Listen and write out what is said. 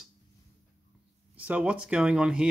So what's going on here?